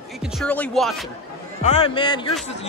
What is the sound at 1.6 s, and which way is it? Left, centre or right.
Speech, left.